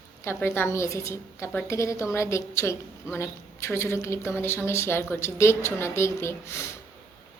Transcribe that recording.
তারপরে তো আমি এসেছি, তারপর থেকে তো তোমরা দেখছোই, মানে ছোটো ছোটো ক্লিপ তোমাদের সঙ্গে শেয়ার করছি, দেখছো না দেখবে।